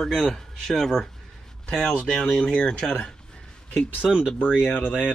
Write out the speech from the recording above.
We're gonna shove our towels down in here and try to keep some debris out of that.